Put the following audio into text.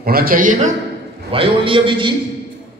होना चाहिए ना? Why only Abhijit?